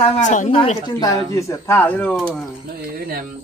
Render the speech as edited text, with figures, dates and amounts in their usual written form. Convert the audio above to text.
Corc nyungc.